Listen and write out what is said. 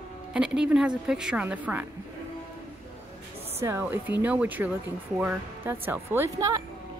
And it even has a picture on the front. So if you know what you're looking for, that's helpful. If not,